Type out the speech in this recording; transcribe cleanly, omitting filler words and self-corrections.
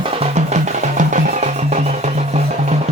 (no speech)